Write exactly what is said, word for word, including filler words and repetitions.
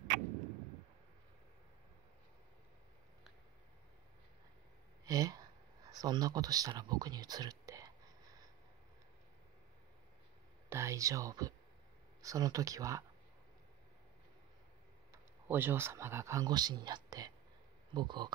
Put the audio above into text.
え？そんなことしたら僕に移るって。大丈夫。その時は、お嬢様が看護師になって僕を。